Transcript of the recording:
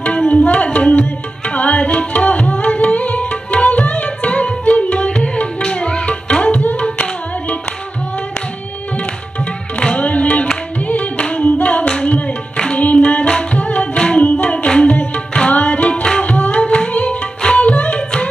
गन्दा गन्दै पारी ठहरे मलाई चट्टी मरेले हजुर पारी ठहरे। भोलि भोलि भन्दा भन्दै दिन रात गन्दा गन्दै पारी ठहरे मलाई।